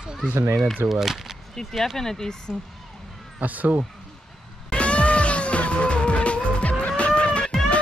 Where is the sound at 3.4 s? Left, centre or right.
Right.